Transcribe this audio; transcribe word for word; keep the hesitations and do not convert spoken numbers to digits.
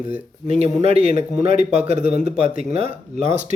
நீங்கள் முன்னாடி எனக்கு முன்னாடி பார்க்குறது வந்து பார்த்தீங்கன்னா லாஸ்ட்.